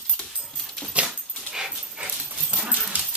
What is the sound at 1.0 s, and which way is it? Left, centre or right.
Dog, centre.